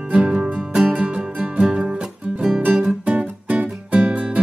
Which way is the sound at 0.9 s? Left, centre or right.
Right.